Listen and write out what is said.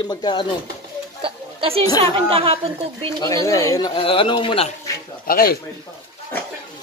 Magka ano. Kasi yung sa akin kahapon ko bin Okay, ano mo muna. Okay.